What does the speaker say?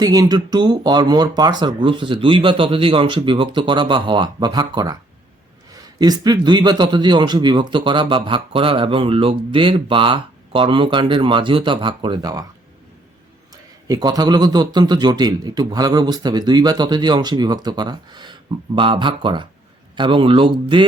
Into two or more parts or groups হচ্ছে দুই বা ততোধিক অংশে বিভক্ত করা বা হওয়া বা ভাগ করা। স্প্লিট দুই বা ততোধিক অংশে বিভক্ত করা বা ভাগ করা এবং লোকদের বা কর্মকাণ্ডের মাঝেও তা ভাগ করে দেওয়া। এই কথাগুলো কিন্তু অত্যন্ত জটিল, একটু ভালো করে বুঝতে হবে। দুই বা ততোধিক অংশে বিভক্ত করা বা ভাগ করা এবং লোকদের।